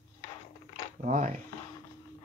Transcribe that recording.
Why?